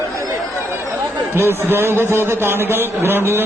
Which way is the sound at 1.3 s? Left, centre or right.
Right.